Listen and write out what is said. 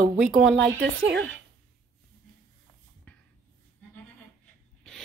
We going like this here.